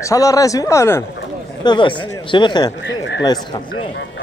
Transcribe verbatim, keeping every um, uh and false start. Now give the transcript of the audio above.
شحال الرئيس؟ أهلا، لاباس، شي بخير، الله يسخر.